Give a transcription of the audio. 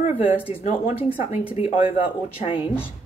Reversed is not wanting something to be over or changed.